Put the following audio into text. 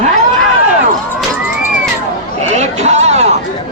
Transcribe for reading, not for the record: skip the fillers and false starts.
ఏకా!